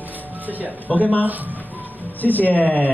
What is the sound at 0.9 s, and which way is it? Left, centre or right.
Speech, left.